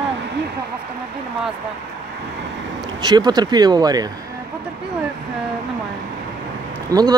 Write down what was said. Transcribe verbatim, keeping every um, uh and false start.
В'їхав автомобіль Мазда. Чи є потерпілі в аварії? Потерпілих немає. Могли.